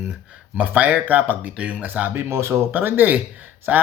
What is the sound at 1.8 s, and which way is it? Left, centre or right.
Speech, right.